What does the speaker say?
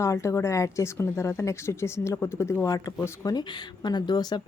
Salt కూడా add చేసుకున్న తర్వాత నెక్స్ట్ వచ్చేసి ఇందులో కొద్ది కొద్దిగా వాటర్ పోసుకొని మన దోశ.